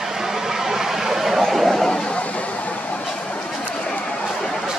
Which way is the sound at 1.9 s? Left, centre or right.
Centre.